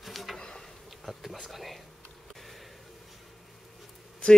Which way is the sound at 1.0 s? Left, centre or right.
Centre.